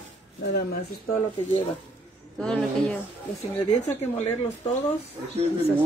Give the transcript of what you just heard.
Nada más, es todo lo que lleva. Todo lo que lleva. Los ingredientes hay que molerlos todos.